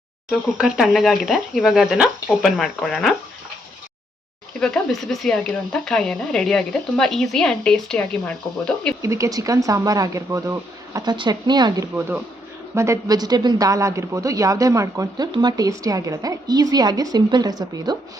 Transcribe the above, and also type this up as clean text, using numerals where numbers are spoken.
So cooker ತಣ್ಣಗಾಗಿದೆ, ಇವಾಗ ಅದನ್ನು open ಮಾಡ್ಕೊಳ್ಳೋಣ. ಇವಾಗ ಬಿಸಿ ಬಿಸಿಯಾಗಿರುವಂಥ ಕಾಯನ್ನ ರೆಡಿಯಾಗಿದೆ. ತುಂಬ ಈಸಿ ಆ್ಯಂಡ್ ಟೇಸ್ಟಿಯಾಗಿ ಮಾಡ್ಕೋಬೋದು. ಇದಕ್ಕೆ ಚಿಕನ್ ಸಾಂಬಾರು ಆಗಿರ್ಬೋದು ಅಥವಾ ಚಟ್ನಿ ಆಗಿರ್ಬೋದು ಮತ್ತು ವೆಜಿಟೇಬಲ್ ದಾಲ್ ಆಗಿರ್ಬೋದು, ಯಾವುದೇ ಮಾಡ್ಕೊಂಡ್ರು ತುಂಬ ಟೇಸ್ಟಿಯಾಗಿರುತ್ತೆ. ಈಸಿಯಾಗಿ ಸಿಂಪಲ್ ರೆಸಿಪಿ ಇದು.